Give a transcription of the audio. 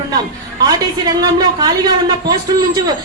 RTC రంగంలో ఖాళీగా ఉన్న పోస్టుల నుంచి.